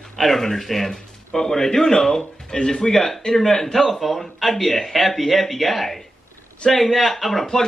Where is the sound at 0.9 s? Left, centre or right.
Centre.